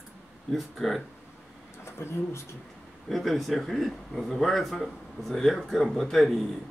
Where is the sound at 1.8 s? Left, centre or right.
Left.